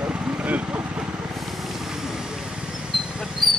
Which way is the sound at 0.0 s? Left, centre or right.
Right.